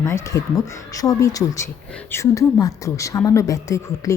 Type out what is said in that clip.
মায়ের খেদমত সবই চলছে। শুধুমাত্র সামান্য ব্যত্যয় ঘটলে।